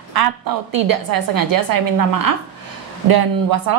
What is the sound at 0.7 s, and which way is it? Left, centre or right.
A woman's voice, right.